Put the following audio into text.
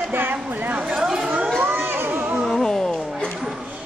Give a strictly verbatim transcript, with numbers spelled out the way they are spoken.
แดงหมดแล้ว โอ้โห